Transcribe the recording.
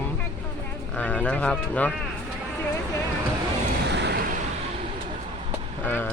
นะครับเนาะ